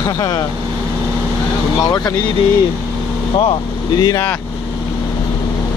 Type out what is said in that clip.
คุณมองรถคันนี้ดีๆ พ่อดีๆนะ